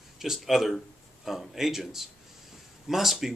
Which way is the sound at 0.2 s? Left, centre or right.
Centre.